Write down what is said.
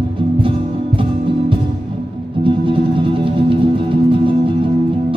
(no speech)